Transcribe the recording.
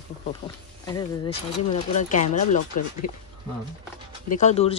अरे अरे शाहजी, मेरा पूरा कैमरा ब्लॉक कर दिया। हाँ। दिखाओ दूर।